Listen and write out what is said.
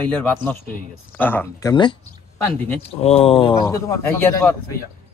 ভাত নষ্ট হয়ে গেছে। কেমনে? পানি দিনে। ও। এরপর।